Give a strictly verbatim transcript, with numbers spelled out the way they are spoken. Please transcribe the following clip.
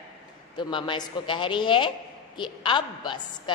तो मम्मा इसको कह रही है कि अब बस कर।